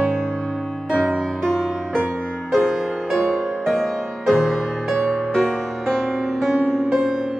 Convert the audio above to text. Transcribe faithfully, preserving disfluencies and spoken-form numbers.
(no speech)